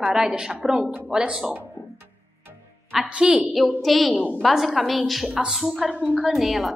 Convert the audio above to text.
Parar e deixar pronto? Olha só. Aqui eu tenho basicamente açúcar com canela.